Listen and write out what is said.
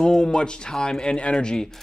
much time and energy.